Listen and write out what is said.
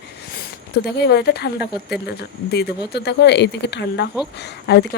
তো দেখো এবার এটা ঠান্ডা করতে দিয়ে দেবো। তো দেখো এইদিকে ঠান্ডা হোক, আর এদিকে।